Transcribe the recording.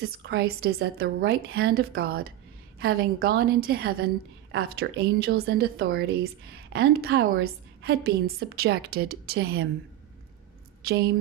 Christ is at the right hand of God, having gone into heaven after angels and authorities and powers had been subjected to him. James.